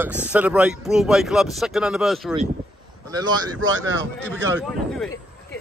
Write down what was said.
Celebrate Broadway Club's second anniversary. And they're lighting it right now. Here we go.